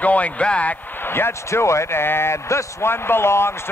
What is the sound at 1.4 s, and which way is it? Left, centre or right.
Speech, left.